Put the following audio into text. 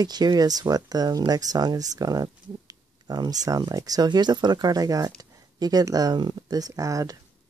Curious what the next song is gonna sound like. So here's a photo card I got. You get this ad.